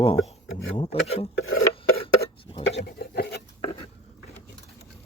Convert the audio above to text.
No, także słuchajcie.